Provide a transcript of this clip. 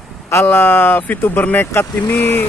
Ala VTuber nekat ini.